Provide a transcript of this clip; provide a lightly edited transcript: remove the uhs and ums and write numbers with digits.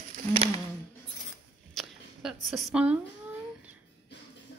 That's this one.